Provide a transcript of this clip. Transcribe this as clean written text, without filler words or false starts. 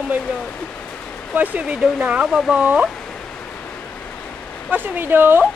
Oh my God. What should we do now, Bobo? What should we do?